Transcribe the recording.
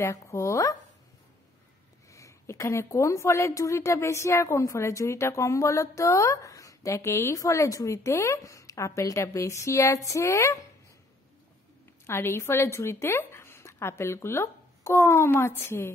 দেখো, এখানে কোন ফলের ঝুড়িটা বেশি আর কোন ফলের ঝুড়িটা কম বলো তো? দেখ, এই ফলের ঝুড়িতে আপেলটা বেশি আছে আর এই ফলের ঝুড়িতে আপেলগুলো কম আছে।